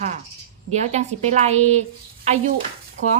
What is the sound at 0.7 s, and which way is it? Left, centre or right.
A woman's voice, right.